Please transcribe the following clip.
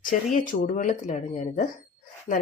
ചെറിയ ചൂടുവെള്ളത്തിലാണ് ഞാനിത്.